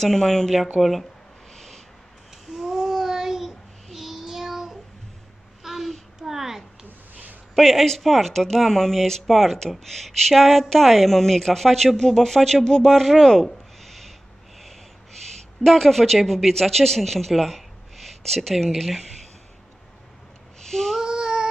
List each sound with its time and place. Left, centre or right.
0.0 s speech: centre
0.7 s speech: centre
1.5 s a sound: centre
2.5 s child singing: centre
5.6 s a sound: centre
7.5 s speech: centre
15.6 s speech: centre
20.6 s child singing: centre
21.0 s child singing: centre